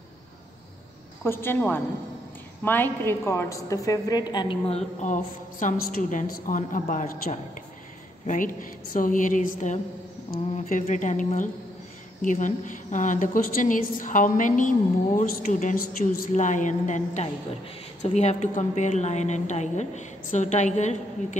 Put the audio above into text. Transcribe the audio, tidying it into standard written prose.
Question 1. Mike records the favorite animal of some students on a bar chart, right? So here is the favorite animal given. The question is, how many more students choose lion than tiger? So we have to compare lion and tiger. So tiger, you can